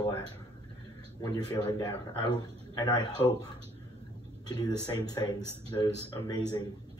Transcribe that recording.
At when you're feeling down. And I hope to do the same things those amazing